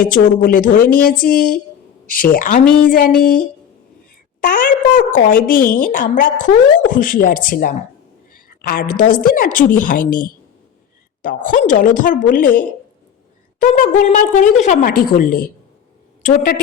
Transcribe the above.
চোর বলে ধরে নিয়েছি সে আমিই জানি। তারপর কয়দিন আমরা খুব হুঁশিয়ার ছিলাম, 8-10 দিন আর চুরি হয়নি। তখন জলধর বললে, তোমরা গোলমাল করেই তো সব মাটি করলে, চোরটা।